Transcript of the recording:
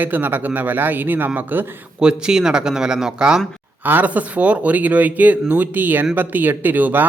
നടക്കുന്ന വില. ഇനി നമുക്ക് കൊച്ചി നടക്കുന്ന വില നോക്കാം. RSS 4 ഒരു കിലോയ്ക്ക് 188 രൂപ.